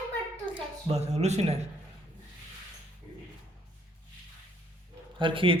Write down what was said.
બસ, હવે લૂસી નાખ હરખી.